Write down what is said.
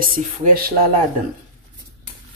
Pèsi frèch la ladan.